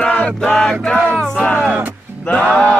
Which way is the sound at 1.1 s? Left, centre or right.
Left.